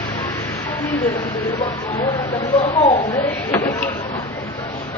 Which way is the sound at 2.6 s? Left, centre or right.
Left.